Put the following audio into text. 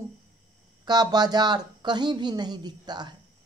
का बाजार कहीं भी नहीं दिखता है।